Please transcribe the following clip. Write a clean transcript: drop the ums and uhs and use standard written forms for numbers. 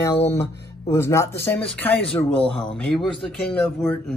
Was not the same as Kaiser Wilhelm. He was the king of